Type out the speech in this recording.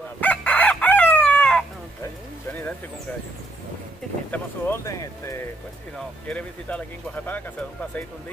Suena idéntico a un gallo. Estamos a su orden, pues si nos quiere visitar aquí en Guajataca, se da un paseíto un día.